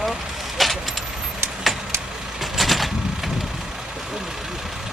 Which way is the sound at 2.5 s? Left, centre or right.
Centre.